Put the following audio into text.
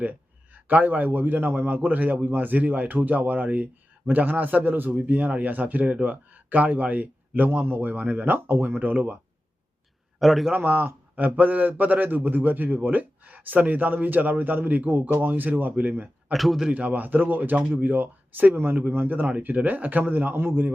တယ်ကားတွေပါဝယ်ပြီးတဲ့နောက်ပိုင်းမှာကိုယ့်လက်ထက်ရောက်ပြီးမှဈေးတွေပါထိုးကျသွားတာတွေမကြာခဏစက်ပျက်လို့ဆိုပြီးပြင်ရတာတွေအစားဖြစ်တဲ့အတွက်ကားတွေပါလုံးဝမဝယ်ပါနဲ့ဗျာနော်အဝင်မတော်လို့ပါ။အဲ့တော့ဒီကနေ့မှာပတ်သက်တဲ့သူဘယ်သူပဲဖြစ်ဖြစ်ပေါ့လေစနေသားသမီးကြာသပတေးသားသမီးတွေကိုကိုကောင်းကောင်းကြီးစိတ်တော့ပေးလိမ့်မယ်အထူးသတိထားပါ။သူတို့ကိုအကြောင်းပြုပြီးတော့စိတ်ပင်ပန်းလူပင်ပန်းပြဿနာတွေဖြစ်တတ်တယ်အခက်မသိအောင်အမှုကင်းတွေ။